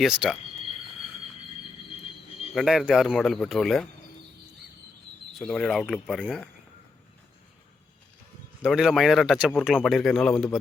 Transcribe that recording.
Fiesta 2006 model petrol. So இந்த வண்டியோட Outlook பாருங்கள். இந்த வண்டியில் மைனராக டச்சப் ஒர்க்லாம் பண்ணியிருக்கிறதுனால வந்து.